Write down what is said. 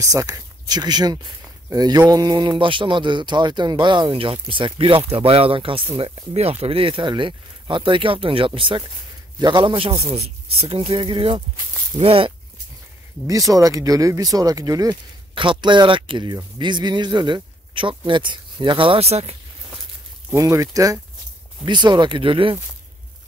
Atmışsak, çıkışın yoğunluğunun başlamadığı tarihten bayağı önce atmışsak, bir hafta, bayağıdan kastım da bir hafta bile yeterli. Hatta 2 hafta önce atmışsak yakalama şansımız sıkıntıya giriyor ve bir sonraki dölü bir sonraki dölü katlayarak geliyor. Biz birinci dölü çok net yakalarsak unlu bitte bir sonraki dölü.